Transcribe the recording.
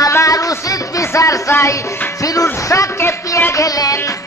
আমার উচিত বিচার চাই। ফিরোজ শাহ কেঁপিয়ে গেলেন।